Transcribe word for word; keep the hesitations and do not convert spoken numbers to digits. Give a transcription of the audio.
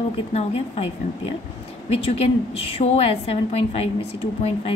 वो कितना हो गया? Five ampere, which you can show as seven point five में से two point five.